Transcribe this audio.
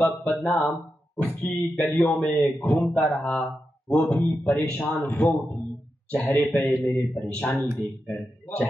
बदनाम उसकी गलियों में घूमता रहा, वो भी परेशान हो उठी चेहरे पे मेरे परेशानी देखकर।